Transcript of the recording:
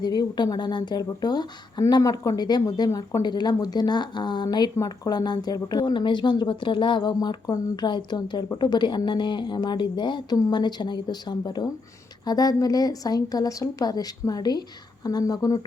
ಊಟ ಮಾಡೋಣ ಅಂತ ಹೇಳ್ಬಿಟ್ಟು ಅನ್ನ ಮಾಡ್ಕೊಂಡಿದ್ದೆ, ಮುದ್ದೆ ಮಾಡ್ಕೊಂಡಿರಲಿಲ್ಲ. ಮುದ್ದೆನ ನೈಟ್ ಮಾಡ್ಕೊಳ್ಳೋಣ ಅಂತ ಹೇಳ್ಬಿಟ್ಟು ನಮ್ಮ ಯಜಮಾನ್ರು ಬರ್ತಾರಲ್ಲ ಅವಾಗ ಮಾಡ್ಕೊಂಡ್ರಾಯ್ತು ಅಂತ ಹೇಳ್ಬಿಟ್ಟು ಬರೀ ಅನ್ನನೇ ಮಾಡಿದ್ದೆ. ತುಂಬಾ ಚೆನ್ನಾಗಿತ್ತು ಸಾಂಬಾರು. ಅದಾದಮೇಲೆ ಸಾಯಂಕಾಲ ಸ್ವಲ್ಪ ರೆಸ್ಟ್ ಮಾಡಿ ನನ್ನ ಮಗನೂ.